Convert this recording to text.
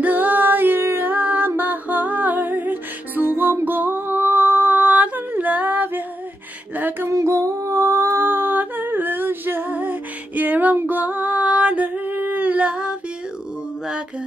Know you're on my heart, so I'm gonna love you like I'm gonna lose you. Yeah, I'm gonna love you like